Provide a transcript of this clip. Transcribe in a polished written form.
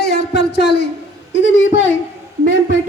ఏర్పరచాలి. ఇది నీపై మేము.